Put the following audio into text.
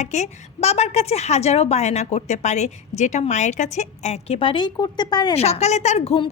বাবার কাছে হাজারো বায়না করতে পারে, যেটা মায়ের কাছে একেবারেই করতে পারে না। সকালে তার ঘুম।